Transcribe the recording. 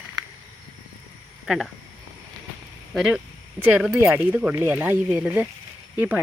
കണ്ടോ, ഒരു ചെറുത് ചാടി, ഇത് കൊള്ളിയല്ല. ഈ വലുത് ഈ.